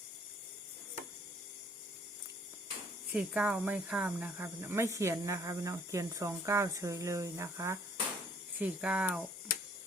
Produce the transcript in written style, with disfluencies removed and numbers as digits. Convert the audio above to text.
49ไม่ข้ามนะคะพี่น้องไม่เขียนนะคะพี่น้องเขียน29เฉยเลยนะคะ49